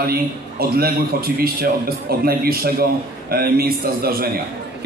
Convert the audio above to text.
Odległych oczywiście od najbliższego miejsca zdarzenia.